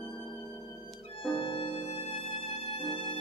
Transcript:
(no speech)